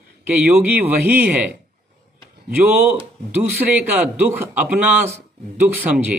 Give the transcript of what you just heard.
कि योगी वही है जो दूसरे का दुख अपना दुख समझे।